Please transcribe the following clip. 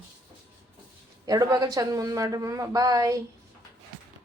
ಎರಡು ಬಾಗಲ್ ಚಂದ ಮುಂದೆ ಮಾಡ್ರಿ ಮಮ್ಮ. ಬಾಯ್.